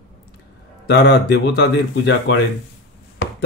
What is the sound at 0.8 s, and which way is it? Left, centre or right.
Speech, left.